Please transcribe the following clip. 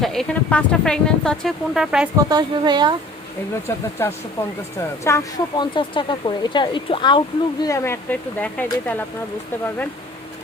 এখানে পাঁচটা ফ্রেগনেন্স আছে, কোনটার প্রাইস কত আসবে ভাইয়া? এগুলো হচ্ছে আপনার 450 টাকা করে। 450 টাকা করে। এটা একটু আউটলুক যদি আমি একটা একটু দেখাই দিই, তাহলে আপনারা বুঝতে পারবেন।